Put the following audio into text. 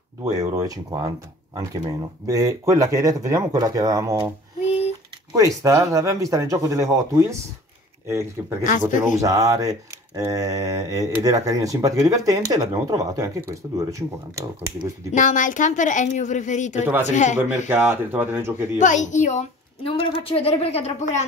2,50 euro, anche meno. Beh, quella che hai detto, vediamo quella che avevamo. Qui. Questa l'avevamo vista nel gioco delle Hot Wheels, perché si poteva usare, ed era carino, simpatico e divertente. L'abbiamo trovato, e anche questo 2,50 euro o cose di questo tipo. No, ma il camper è il mio preferito. Le trovate nei supermercati, le trovate nelle giocherie. Poi io non ve lo faccio vedere perché è troppo grande.